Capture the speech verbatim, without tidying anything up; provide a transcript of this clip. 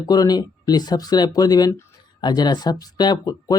করনি, please subscribe করে দিবেন। আর যারা সাবস্ক্রাইব করে।